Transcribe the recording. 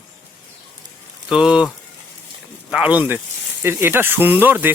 তো দারুণ এটা সুন্দর।